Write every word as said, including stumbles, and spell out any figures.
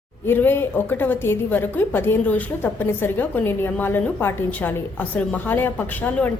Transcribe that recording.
ఇరవై ఒకటవ తేదీ వరకు పదిహేను రోజులు తప్పనిసరిగా కొన్ని నియమాలను పాటించాలి. అసలు మహాలయ పక్షాలు అంటే.